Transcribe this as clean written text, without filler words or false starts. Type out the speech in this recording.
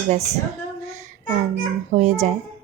ব্যাস হয়ে যায়।